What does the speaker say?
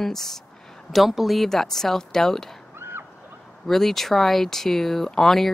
Don't believe that self-doubt. Really try to honor